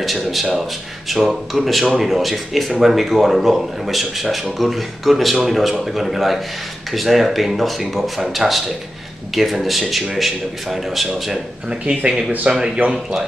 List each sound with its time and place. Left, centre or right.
0.0 s speech: centre
11.7 s speech: right